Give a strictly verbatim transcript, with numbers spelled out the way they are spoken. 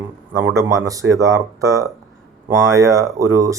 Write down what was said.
നമ്മുടെ മനസ്സ് യഥാർത്ഥമായ ഒരു.